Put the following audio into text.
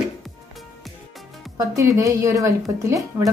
പത്തിരി ഇതേ ഈ ഒരു വലിപ്പത്തിൽ ഇവിടെ.